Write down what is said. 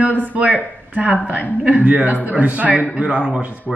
Know the sport to have fun. Yeah, That's the best part. I don't watch the sport.